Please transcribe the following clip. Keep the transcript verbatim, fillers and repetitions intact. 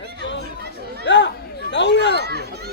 야! 나우야!